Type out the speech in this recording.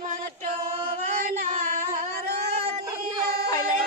टोवना।